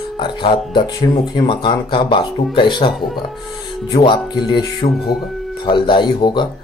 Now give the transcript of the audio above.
अर्थात दक्षिण मुखी मकान का वास्तु कैसा होगा जो आपके लिए शुभ होगा, फलदायी होगा।